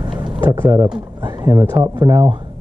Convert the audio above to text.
Tuck that up in the top for now.